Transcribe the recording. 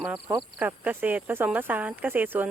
มาพบกับเกษตรผสมผสานเกษตรสวน